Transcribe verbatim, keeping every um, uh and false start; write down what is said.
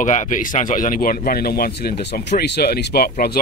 Out a bit, it sounds like he's only one, running on one cylinder, so I'm pretty certain his spark plugs.